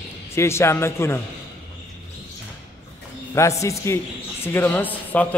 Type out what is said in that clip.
Seshanba kuni. Rossiyskiy sigirimiz sotildi.